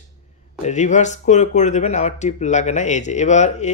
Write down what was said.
Reverse করে করে দেবেন, আমার টিপ লাগে না। এই যে এবার।